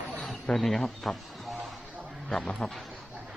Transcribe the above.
แค่นี้ครับกลับแล้วครับ